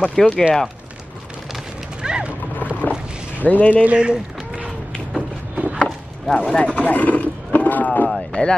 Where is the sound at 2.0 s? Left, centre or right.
Right.